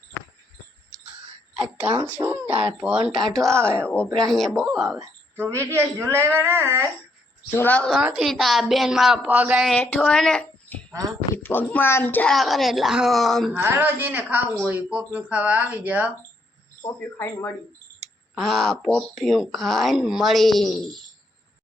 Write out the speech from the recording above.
આ કામ શું તારે પવન ટાઢો આવે, ઓબરા અહીંયા બહુ આવે. તો વિડીયો ઝુલાવ્યા ના રાખ. ઝોલાવતો નથી. તારા બેન મારો પગ અહીંયા હેઠો હોય ને, એ પગમાં આમ ચારા કરે એટલે હા આમ. હાલો, જેને ખાવું હોય પોપનું ખાવા આવી જાવ. પોપિયું ખાઈને મળી. હા, પોપિયું ખાઈને મળી.